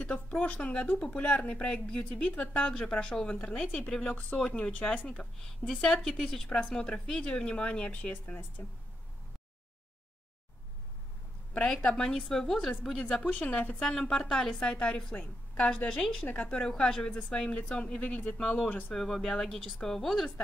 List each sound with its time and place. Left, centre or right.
0.1 s speech: left
5.0 s speech: centre
8.6 s speech: left
11.5 s speech: centre
13.2 s speech: left
13.7 s speech: centre
18.9 s speech: centre